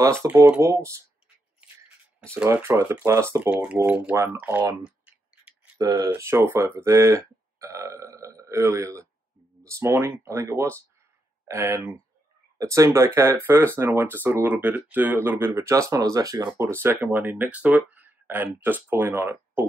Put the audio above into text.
Plasterboard walls. I said I tried the plasterboard wall one on the shelf over there earlier this morning, I think it was, and it seemed okay at first, and then I went to sort of do a little bit of adjustment. I was actually going to put a second one in next to it and just pulling on it, pull.